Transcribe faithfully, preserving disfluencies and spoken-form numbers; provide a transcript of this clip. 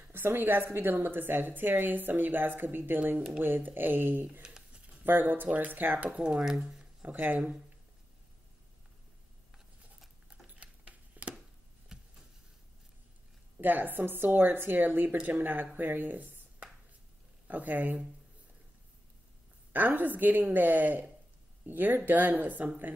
Some of you guys could be dealing with a Sagittarius. Some of you guys could be dealing with a Virgo, Taurus, Capricorn. Okay. Got some swords here, Libra, Gemini, Aquarius. Okay. I'm just getting that you're done with something.